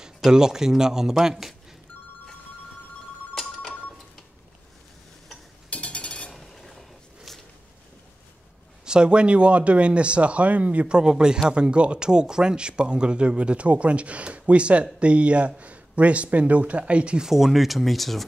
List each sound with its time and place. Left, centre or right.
0.0 s a man's voice: centre
5.7 s cutlery: left
6.3 s stir: centre
7.3 s a sound: centre
8.8 s speech: centre
17.3 s speech: centre